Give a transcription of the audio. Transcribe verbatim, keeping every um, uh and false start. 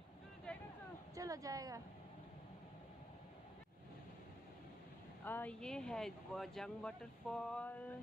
चलो जाएगा। आ, ये है जंग वाटरफॉल।